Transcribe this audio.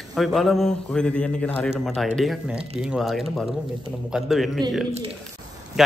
අපි බලමු කොහෙද තියෙන්නේ කියලා. හරියට මට අයිඩියා එකක් නෑ. ගිහින් හොයාගෙන බලමු මෙතන මොකද්ද වෙන්නේ කියලා.